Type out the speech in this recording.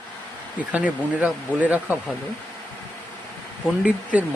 এখানে বলে রাখা ভালো, পণ্ডিতদের।